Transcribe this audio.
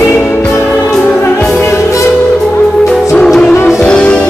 I love you.